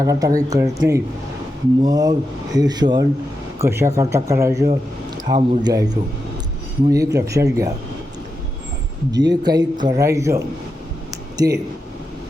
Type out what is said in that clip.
करता काही करत नाही, मग हे सण कशाकरता करायचं हा मुद्दा येतो. म्हणून एक लक्षात घ्या, जे काही करायचं ते.